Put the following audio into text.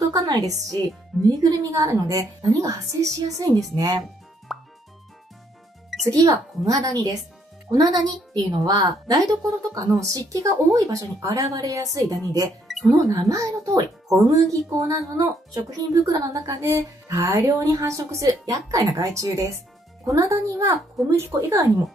届かないですし、ぬいぐるみがあるのでダニが発生しやすいんですね。次はコナダニです。コナダニっていうのは台所とかの湿気が多い場所に現れやすいダニで、その名前の通り、小麦粉などの食品袋の中で大量に繁殖する厄介な害虫です。コナダニは小麦粉以外にも